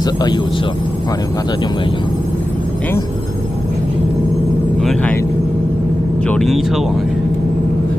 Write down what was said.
是2157哦，哇，你看这就没用了。哎，有一台901车王。